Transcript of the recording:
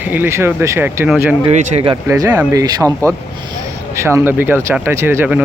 ইলিশের উদ্দেশ্যে একটি নৌযান রয়েছে ঘাট প্লেজে, এমবি সম্পদ। সন্ধ্যা বিকাল 4টায় ছেড়ে যাবে।